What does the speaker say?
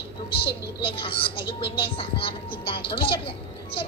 ทุกชนิดเลยค่ะ แต่ยกเว้นแมงสาบนะคะมันกินได้เพราะไม่ใช่